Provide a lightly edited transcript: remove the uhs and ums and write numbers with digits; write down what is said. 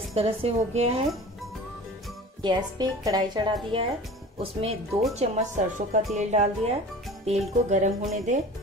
इस तरह से हो गया है। गैस पे एक कढ़ाई चढ़ा दिया है, उसमें 2 चम्मच सरसों का तेल डाल दिया है। तेल को गर्म होने दे।